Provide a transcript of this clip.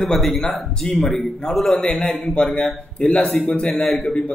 பார்த்தீங்கன்னா ஜி மாதிரி இருக்கு. நடுவில் வந்து என்ன இருக்குன்னு பாருங்க, எல்லா சீக்வன்ஸும் என்ன இருக்கு அப்படின்னு.